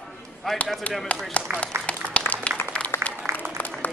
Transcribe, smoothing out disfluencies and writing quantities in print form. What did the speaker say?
All right, that's a demonstration of Plexus.